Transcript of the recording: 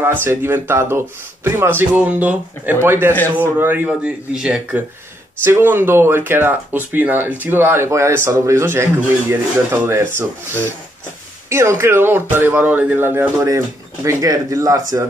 L'Arsenal è diventato prima secondo e poi terzo con l'arrivo di Cech. Secondo perché era Ospina il titolare, poi adesso hanno preso Cech, quindi è diventato terzo. Sì. Io non credo molto alle parole dell'allenatore Wenger dell'Arsenal.